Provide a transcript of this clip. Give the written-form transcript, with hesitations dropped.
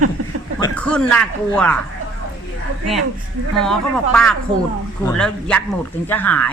มันขึ้นน่ากลัว เนี่ยหมอเขาบอกป้าขูดขูดแล้วยัดหมุดถึงจะหาย